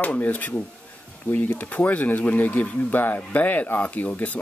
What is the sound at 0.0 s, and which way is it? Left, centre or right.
Speech, left.